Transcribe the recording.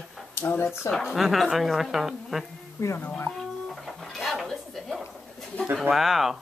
Oh, that's so cute. I know, I saw it. We don't know why. Yeah, well, this is a hit. Wow.